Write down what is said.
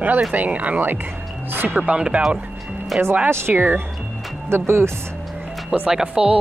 Another thing I'm like super bummed about is last year the booth was like a full